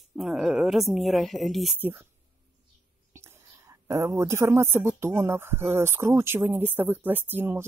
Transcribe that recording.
размера листьев. Вот, деформация бутонов, скручивание листовых пластин может.